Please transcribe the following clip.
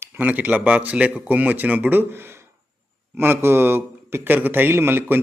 మనకి ఇట్లా బాక్స్ లేక కొమ్ము వచ్చినప్పుడు మనకు పిక్కర్కు తగిలి మళ్ళీ కొంచెం.